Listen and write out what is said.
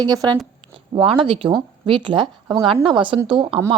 இங்கே ஃப்ரெண்ட்ஸ், வானதிக்கும் வீட்டில் அவங்க அண்ணன் வசந்தும் அம்மா.